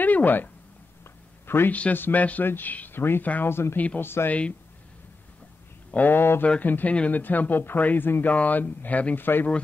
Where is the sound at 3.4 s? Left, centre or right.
Left.